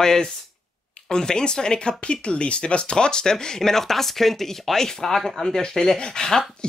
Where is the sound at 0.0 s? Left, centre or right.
Centre.